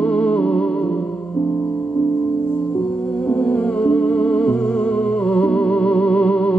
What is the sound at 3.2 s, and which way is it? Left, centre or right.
Music, left.